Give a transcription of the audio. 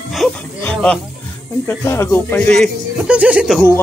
Ah, ang tatago pa. Eh, ba't nandiyan si taguan?